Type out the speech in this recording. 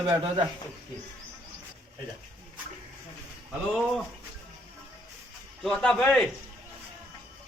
બેઠો જા. હલો, ચોથા ભાઈ.